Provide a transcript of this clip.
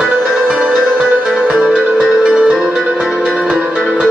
(no speech)